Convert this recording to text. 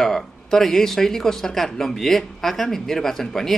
तर यही शैलीको सरकार लम्बिए आगामी निर्वाचन पनि।